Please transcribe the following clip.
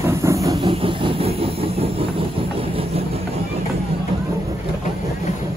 (no speech)